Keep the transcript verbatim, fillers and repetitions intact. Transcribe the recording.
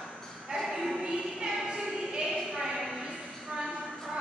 If you beat him to the A-frame, just front cross.